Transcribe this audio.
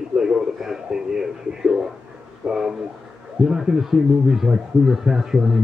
Like over the past 10 years, for sure. You're not going to see movies like Cleopatra anymore.